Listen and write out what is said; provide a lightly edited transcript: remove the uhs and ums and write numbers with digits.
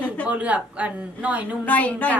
บ่เลือกอันน้อยหนุ่ม น้อย ซุ่ม น้อย